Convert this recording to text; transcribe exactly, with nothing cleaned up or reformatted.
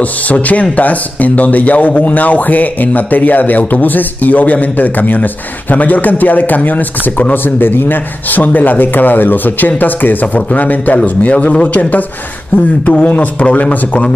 Ochentas, en donde ya hubo un auge en materia de autobuses y obviamente de camiones. La mayor cantidad de camiones que se conocen de Dina son de la década de los ochentas, que desafortunadamente a los mediados de los ochentas tuvo unos problemas económicos.